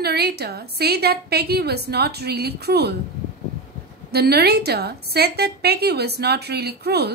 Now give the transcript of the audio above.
Narrator say that Peggy was not really cruel? The narrator said that Peggy was not really cruel.